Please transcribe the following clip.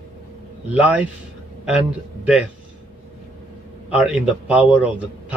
Life and death are in the power of the